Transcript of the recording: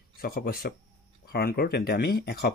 625ক হৰণ কৰোঁ, তেন্তে আমি 100।